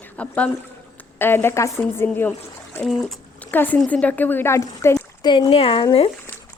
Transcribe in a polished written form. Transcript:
അപ്പം എന്റെ കസിൻസിന്റെ ഒക്കെ വീട് അടുത്ത് തന്നെയാണ്.